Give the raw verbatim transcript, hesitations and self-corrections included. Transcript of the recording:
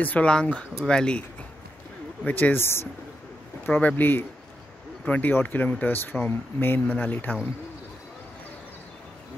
Solang Valley, which is probably twenty odd kilometers from main Manali town.